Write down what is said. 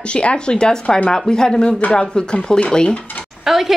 She actually does climb up. We've had to move the dog food completely. Ellie.